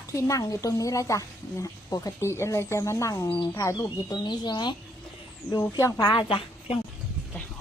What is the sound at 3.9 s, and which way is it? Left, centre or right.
Speech, left.